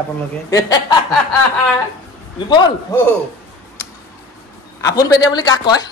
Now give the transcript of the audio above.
আপোনালোকে। বিপুল, আপোন পেটীয়া বুলি কাক কয়?